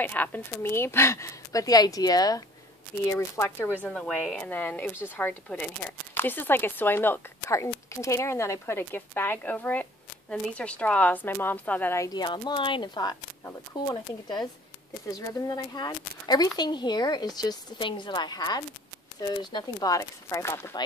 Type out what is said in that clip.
Happened for me, but the idea, the reflector was in the way, and then it was just hard to put in here. This is like a soy milk carton container, and then I put a gift bag over it. And then these are straws. My mom saw that idea online and thought that looked cool, and I think it does. This is ribbon that I had. Everything here is just things that I had, so there's nothing bought except for I bought the bike.